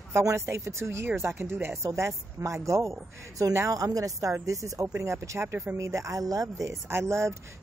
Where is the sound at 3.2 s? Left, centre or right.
Right.